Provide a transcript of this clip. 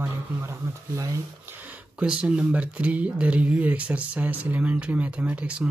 Alaikum warahmatullahi. Question number 3, the review exercise, elementary mathematics.